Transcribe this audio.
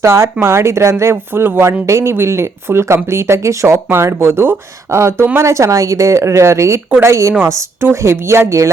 Start ಮಾಡಿದ್ರೆ ಅಂದರೆ full one day ನೀವು ಇಲ್ಲಿ ಫುಲ್ ಕಂಪ್ಲೀಟಾಗಿ ಶಾಪ್ ಮಾಡ್ಬೋದು. ತುಂಬಾ ಚೆನ್ನಾಗಿದೆ. ರೇಟ್ ಕೂಡ ಏನು ಅಷ್ಟು ಹೆವಿಯಾಗಿ.